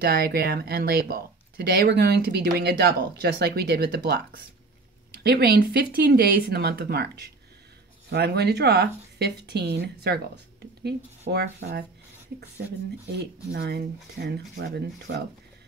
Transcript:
Diagram, and label. Today we're going to be doing a double, just like we did with the blocks. It rained 15 days in the month of March. So I'm going to draw 15 circles. 2, 3, 4, 5, 6, 7, 8, 9, 10, 11, 12,